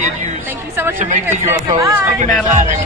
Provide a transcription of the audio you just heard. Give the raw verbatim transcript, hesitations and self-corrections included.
Thank you so much for being here today. Goodbye. Thank you, Madeline.